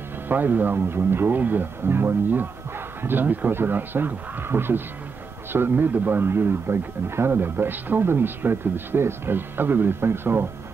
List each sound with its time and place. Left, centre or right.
0.3 s speech: right